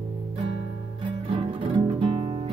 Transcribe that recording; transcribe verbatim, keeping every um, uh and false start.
(no speech)